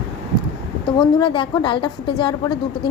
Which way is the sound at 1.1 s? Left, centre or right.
Centre.